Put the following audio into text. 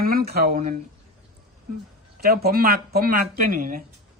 มันเข่านั่น เจ้าผมมักตัวนี้นะ